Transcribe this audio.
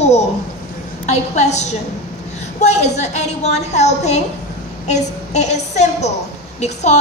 Home. I question, why isn't anyone helping? It is simple, because